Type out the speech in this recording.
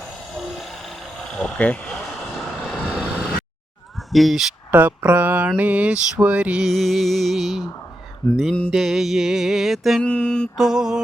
Okay. ഇഷ്ടപ്രാണേശ്വരി നിന്റെ ഏതൻ.